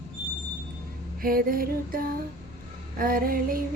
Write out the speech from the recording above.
ಹೆದರುತ್ತ ಅರಳಿ.